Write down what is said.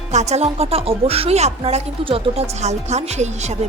কাঁচা লঙ্কাটা অবশ্যই আপনারা কিন্তু যতটা ঝাল খান সেই হিসাবে।